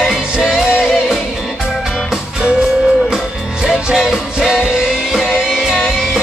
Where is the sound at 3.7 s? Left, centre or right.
Centre.